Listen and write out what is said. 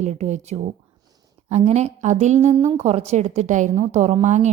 ഇട്ട് വെച്ചു. അങ്ങനെ അതിൽ നിന്നും കുറച്ചെടുത്തിട്ടായിരുന്നു തുറമാങ്ങ.